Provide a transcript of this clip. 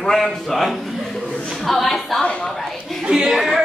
Grandson. Oh, I saw him all right. Here.